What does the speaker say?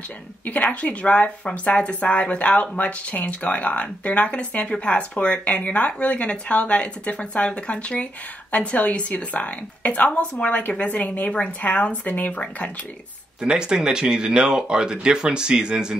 You can actually drive from side to side without much change going on. They're not going to stamp your passport, and you're not really going to tell that it's a different side of the country until you see the sign. It's almost more like you're visiting neighboring towns than neighboring countries. The next thing that you need to know are the different seasons in